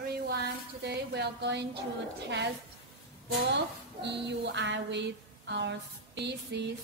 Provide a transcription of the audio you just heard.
Everyone, today we are going to test both EUI with our species.